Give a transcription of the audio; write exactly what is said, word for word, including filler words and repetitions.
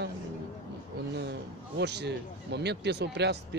În orice moment pe să oprească.